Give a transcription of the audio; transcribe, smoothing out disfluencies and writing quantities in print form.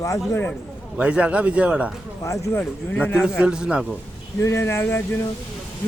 వాసుగాడు. వైజాగా విజయవాడ? వాసుగాడు. నాకు తెలుసు, తెలుసు నాకు. జూనియర్ నాగార్జున.